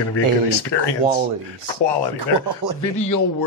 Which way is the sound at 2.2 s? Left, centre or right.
Right.